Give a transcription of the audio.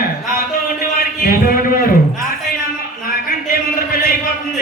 నాతో ఉండేవారికి వాడు నాకంటే ముందర పెళ్లి అయిపోతుంది.